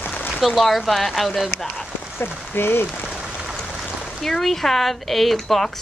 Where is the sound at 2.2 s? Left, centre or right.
Left.